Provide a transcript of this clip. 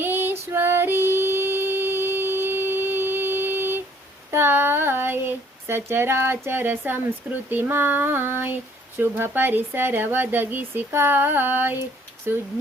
ತಾಯೆ ಸಚರಾಚರ ಸಂಸ್ಕೃತಿ ಮಾಯೆ, ಶುಭ ಪರಿಸರ ಒದಗಿಸಿ ಕಾಯೆ.